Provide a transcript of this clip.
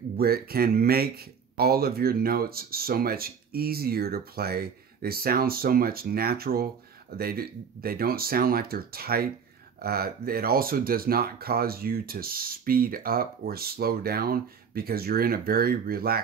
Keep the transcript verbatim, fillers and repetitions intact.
It can make all of your notes so much easier to play. They sound so much natural. They, they don't sound like they're tight. Uh, it also does not cause you to speed up or slow down because you're in a very relaxed